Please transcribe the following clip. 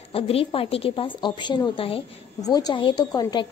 Aggrieved party के पास option होता है, वो चाहे तो कॉन्ट्रैक्ट।